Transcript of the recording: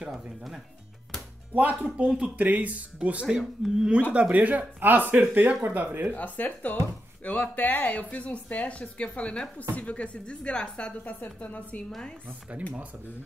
Tirar a venda, né? 4.3, gostei muito da breja, acertei a cor da breja. Acertou. Eu fiz uns testes, porque eu falei, não é possível que esse desgraçado tá acertando assim, mas... Nossa, tá animal essa breja, hein?